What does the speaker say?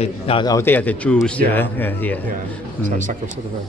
Oh, they are the Jews. Yeah. So it's like a sort of a